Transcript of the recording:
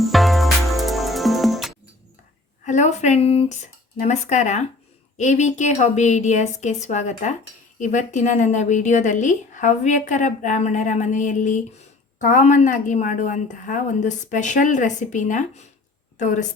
Hello friends, ನಮಸ್ಕಾರ. AVK hobby ಐಡಿಯಾಸ್ಗೆ ಸ್ವಾಗತ. ಇವತ್ತಿನ ನನ್ನ ವಿಡಿಯೋದಲ್ಲಿ ಹವ್ಯಕರ ಬ್ರಾಹ್ಮಣರ ಮನೆಯಲ್ಲಿ ಕಾಮನ್ ಆಗಿ ಮಾಡುವಂತಹ ಒಂದು ಸ್ಪೆಷಲ್ ರೆಸಿಪಿನ ತೋರಿಸ್ತೀನಿ.